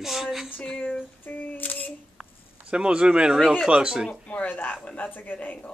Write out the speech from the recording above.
1, 2, 3. So I'm going to zoom in real close. More of that one. That's a good angle.